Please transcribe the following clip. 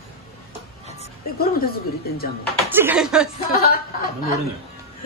え、これも手作り？てんちゃんの。違います。なんで俺のよ。